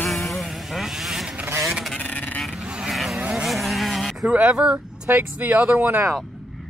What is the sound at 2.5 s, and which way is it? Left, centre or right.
Vehicle, centre.